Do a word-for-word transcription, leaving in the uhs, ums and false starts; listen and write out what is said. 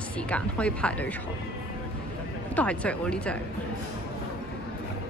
時間可以排隊坐。好大隻喎呢隻。